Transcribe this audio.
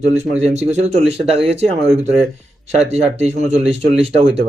40 mark MCQ ছিল, 40টা দাগিয়েছি, আমার ওর ভিতরে 37, 38, 39, 40টাও হইতে পারে।